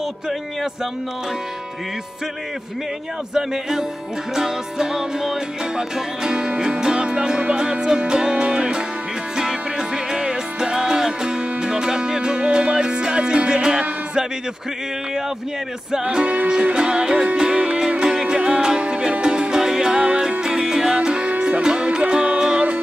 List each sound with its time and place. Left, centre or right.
4.4 s music: centre
15.9 s music: centre